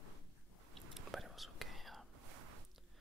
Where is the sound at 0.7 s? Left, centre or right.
Centre.